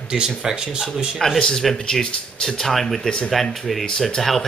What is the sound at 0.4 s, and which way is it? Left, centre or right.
Speech, centre.